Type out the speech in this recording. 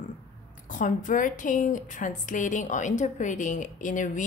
Converting, translating, or interpreting in a